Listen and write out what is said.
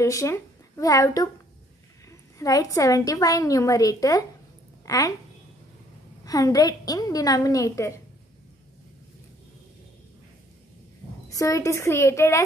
Solution, we have to write 75 in numerator and 100 in denominator. So it is created as